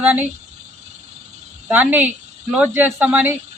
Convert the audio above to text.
దాన్ని క్లోజ్ చేస్తామని.